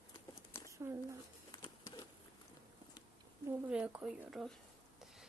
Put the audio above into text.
Sonra bunu buraya koyuyorum.